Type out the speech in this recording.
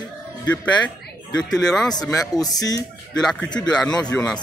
De paix, de tolérance, mais aussi de la culture de la non-violence.